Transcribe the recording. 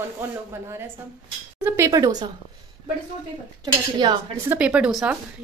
कौन कौन लोग बना रहे हैं सब। Paper dosa. But it's not paper. चलो, yeah, this is a paper dosa.